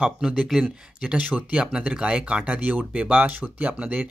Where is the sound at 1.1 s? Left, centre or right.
Right.